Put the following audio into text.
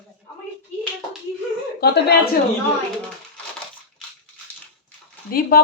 কত পেয়েছো? দীপ।